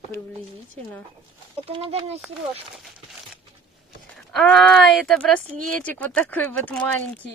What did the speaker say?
Приблизительно. Это, наверное, сережка. А, это браслетик вот такой вот маленький.